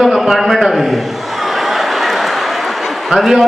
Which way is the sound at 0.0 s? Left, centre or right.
Centre.